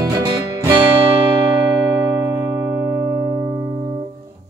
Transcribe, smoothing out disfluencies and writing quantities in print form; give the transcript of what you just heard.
Okay.